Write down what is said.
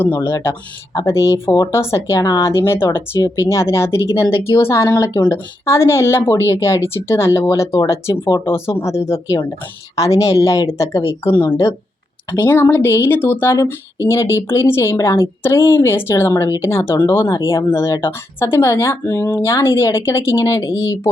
വെക്കുന്നുള്ളൂ കേട്ടോ. അപ്പോൾ ദേ ഫോട്ടോസൊക്കെയാണ് ആദ്യമേ തുടച്ച്, പിന്നെ അതിനകത്തിരിക്കുന്ന എന്തൊക്കെയോ സാധനങ്ങളൊക്കെ ഉണ്ട്, അതിനെല്ലാം പൊടിയൊക്കെ അടിച്ചിട്ട് നല്ലപോലെ തുടച്ചും ഫോട്ടോസും അതും ഇതൊക്കെയുണ്ട്, അതിനെല്ലാം എടുത്തൊക്കെ വെക്കുന്നുണ്ട്. പിന്നെ നമ്മൾ ഡെയിലി തൂത്താലും ഇങ്ങനെ ഡീപ്പ് ക്ലീൻ ചെയ്യുമ്പോഴാണ് ഇത്രയും വേസ്റ്റുകൾ നമ്മുടെ വീട്ടിനകത്തുണ്ടോ എന്ന് അറിയാവുന്നത് കേട്ടോ. സത്യം പറഞ്ഞാൽ ഞാനിത് ഇടയ്ക്കിടയ്ക്ക് ഇങ്ങനെ ഈ